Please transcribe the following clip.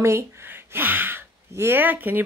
Me? Yeah. Yeah, can you